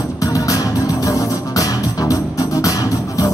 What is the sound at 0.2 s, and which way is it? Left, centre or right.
Music, left.